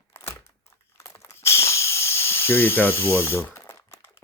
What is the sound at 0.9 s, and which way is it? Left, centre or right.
Snake, left.